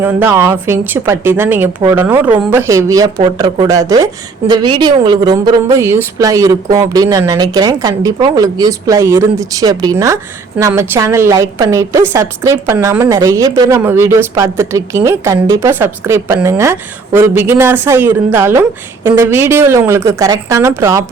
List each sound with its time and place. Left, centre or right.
0.0 s a woman's voice: centre